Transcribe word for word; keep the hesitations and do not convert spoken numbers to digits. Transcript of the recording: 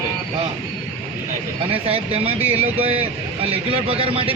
હા, અને સાહેબ, તેમાં બી એ લોકોએ રેગ્યુલર પગાર માટે.